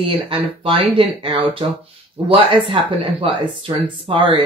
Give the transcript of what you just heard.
And finding out what has happened and what is transpiring.